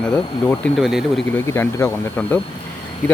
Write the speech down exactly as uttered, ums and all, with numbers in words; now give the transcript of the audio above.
ലോട്ടിന്റെ വിലയിൽ ഒരു കിലോയ്ക്ക് രണ്ട് രൂപ കുറഞ്ഞിട്ടുണ്ട്. ഇത്.